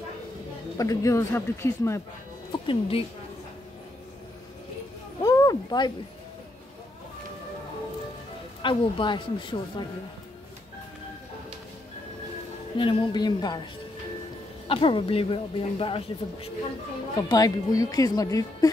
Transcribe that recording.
But the girls have to kiss my fucking dick. Oh, baby. I will buy some shorts like that. Then I won't be embarrassed. I probably will be embarrassed if a baby, will you kiss my dick?